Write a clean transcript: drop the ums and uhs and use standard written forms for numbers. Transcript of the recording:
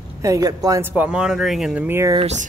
And you get blind spot monitoring in the mirrors.